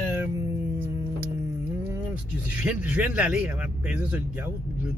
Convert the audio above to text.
Excusez, je viens de la lire avant de peser sur le gaz. Je